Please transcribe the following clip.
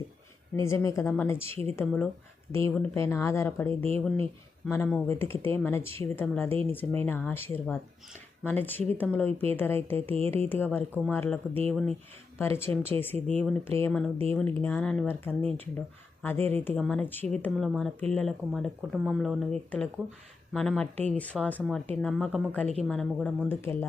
నిజమే కదా, మన జీవితంలో దేవుని పైన ఆధారపడి దేవుణ్ణి మనము వెతికితే మన జీవితంలో అదే నిజమైన ఆశీర్వాదం. మన జీవితంలో ఈ పేద రైతు అయితే ఏ రీతిగా వారి కుమారులకు దేవుని పరిచయం చేసి దేవుని ప్రేమను, దేవుని జ్ఞానాన్ని వారికి అందించిండో, అదే రీతిగా మన జీవితంలో మన పిల్లలకు, మన కుటుంబంలో ఉన్న వ్యక్తులకు మనం అట్టి విశ్వాసము, అట్టి నమ్మకము కలిగి మనము కూడా ముందుకెళ్ళాలి.